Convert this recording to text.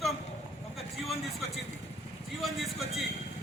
ఒక జీవోని తీసుకొచ్చింది. జీవోని తీసుకొచ్చి.